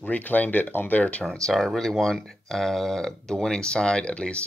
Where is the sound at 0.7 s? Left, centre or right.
Left.